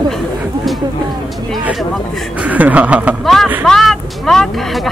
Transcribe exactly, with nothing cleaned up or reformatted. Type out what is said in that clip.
英語でもマーマーマーカーが。